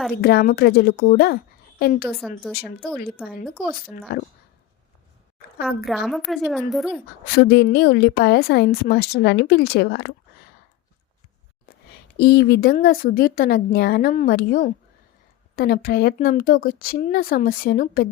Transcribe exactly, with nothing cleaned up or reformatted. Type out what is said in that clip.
వారి గ్రామ ప్రజలు కూడా ఎంతో సంతోషంతో ఉల్లిపాయలను కోస్తున్నారు. ఆ గ్రామ ప్రజలందరూ సుధీర్ని ఉల్లిపాయ సైన్స్ మాస్టర్ అని పిలిచేవారు. ఈ విధంగా సుధీర్ తన జ్ఞానం మరియు తన ప్రయత్నంతో ఒక చిన్న సమస్యను పెద్ద.